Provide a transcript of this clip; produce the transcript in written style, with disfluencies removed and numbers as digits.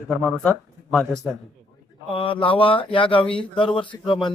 क्रमानुसार माध्यस्थ. लावा या गावी दरवर्षीप्रमाणे.